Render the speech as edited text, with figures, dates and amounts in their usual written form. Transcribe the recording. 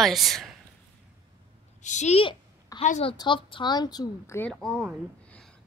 Guys, she has a tough time to get on.